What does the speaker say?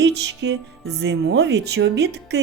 Зимові чобітки.